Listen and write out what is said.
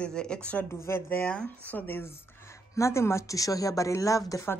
There's an extra duvet there, so there's nothing much to show here, but I love the fact